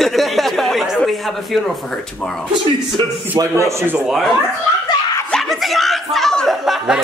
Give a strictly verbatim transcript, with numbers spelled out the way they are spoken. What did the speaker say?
Why don't we have a funeral for her tomorrow? Jesus. Like while she's alive? That would be awesome!